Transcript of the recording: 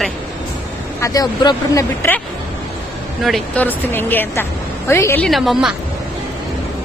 ಅದೇ ಒಬ್ರೊಬ್ರನ್ನ ಬಿಟ್ರೆ ನೋಡಿ, ತೋರಿಸ್ತೀನಿ ಹೆಂಗೆ ಅಂತ. ಅಯ್ಯೋ, ಎಲ್ಲಿ ನಮ್ಮಮ್ಮ?